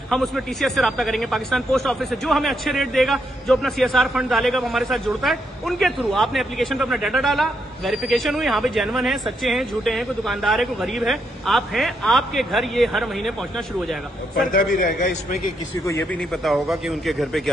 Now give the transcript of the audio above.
हम उसमें TCS से राब्ता करेंगे, पाकिस्तान पोस्ट ऑफिस से, जो हमें अच्छे रेट देगा, जो अपना CSR fund डालेगा, वो हमारे साथ जुड़ता है, उनके थ्रू आपने एप्लीकेशन पर अपना डाटा डाला, वेरिफिकेशन हुई, यहाँ पे जेन्युइन है, सच्चे हैं, झूठे हैं, कोई दुकानदार है, कोई गरीब है, आप हैं, आपके घर ये हर महीने पहुंचना शुरू हो जाएगा। पर्दा भी रहेगा इसमें कि किसी को ये भी नहीं पता होगा कि उनके घर पे क्या।